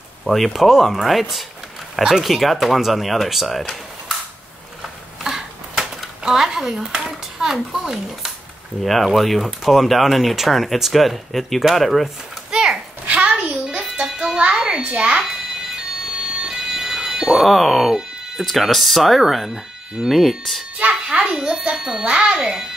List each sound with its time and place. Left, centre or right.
0.3 s speech: centre
5.2 s a sound: centre
6.2 s a child's voice: centre
8.8 s speech: centre
12.4 s a sound: centre
13.0 s a sound: right
13.7 s music: right
14.6 s a child's voice: right
16.3 s music: centre
17.5 s speech: centre
20.7 s music: right
21.2 s speech: centre
22.0 s speech: right
22.4 s speech: centre